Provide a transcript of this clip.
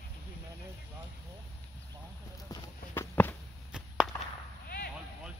क्योंकि मैंने लास्ट को 5 से ज़्यादा। Ball.